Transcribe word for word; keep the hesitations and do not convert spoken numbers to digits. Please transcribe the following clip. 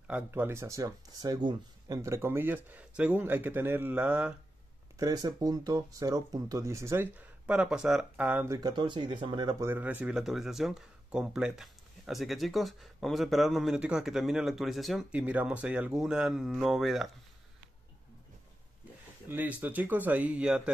Actualización. Según, entre comillas, según hay que tener la trece punto cero punto dieciséis para pasar a Android catorce y de esa manera poder recibir la actualización completa. Así que chicos, vamos a esperar unos minuticos a que termine la actualización y miramos si hay alguna novedad. Listo chicos, ahí ya terminó.